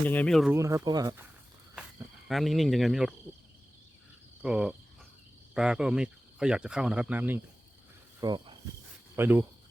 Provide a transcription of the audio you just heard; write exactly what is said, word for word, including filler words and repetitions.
ยังไงไม่รู้นะครับ เพราะว่า น้ำนิ่งๆยังไงไม่รู้ ก็ ปลาก็ไม่ก็อยากจะเข้านะครับ น้ำนิ่ง ก็ ไปดู